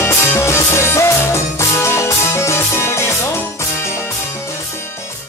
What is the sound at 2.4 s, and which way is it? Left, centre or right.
Music, left.